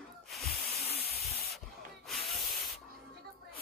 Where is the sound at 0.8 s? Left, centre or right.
Left.